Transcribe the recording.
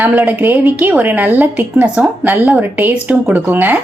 நம்மளோட கிரேவிக்கு ஒரு நல்ல திக்னஸும் நல்ல ஒரு டேஸ்ட்டும் கொடுக்குங்க.